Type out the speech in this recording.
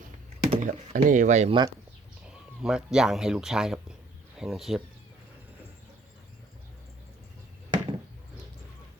นี่ครับอันนี้ไว้มักย่างให้ลูกชายครับ ให้น้องเชฟ